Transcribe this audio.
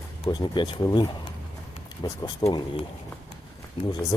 Кожні 5 хвилин безкоштовні і дуже.